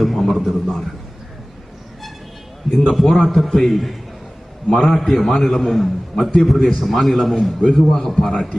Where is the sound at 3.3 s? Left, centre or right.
Centre.